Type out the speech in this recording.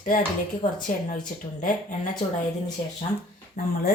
അതിലേക്ക് കുറച്ച് എണ്ണ ഒഴിച്ചിട്ടുണ്ട്. എണ്ണ ചൂടായതിന് ശേഷം നമ്മൾ